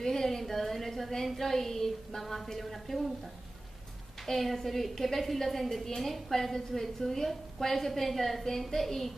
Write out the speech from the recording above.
Luis, el orientador de nuestro centro, y vamos a hacerle unas preguntas. José Luis, ¿qué perfil docente tiene? ¿Cuáles son sus estudios? ¿Cuál es su experiencia docente? ¿Y